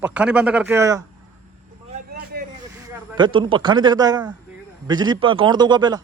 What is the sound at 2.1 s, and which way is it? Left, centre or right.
Vehicle, right.